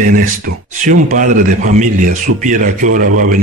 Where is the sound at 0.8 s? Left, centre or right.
Right.